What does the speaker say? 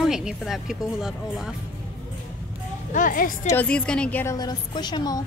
Don't hate me for that, people who love Olaf. Josie's gonna get a little squishmal.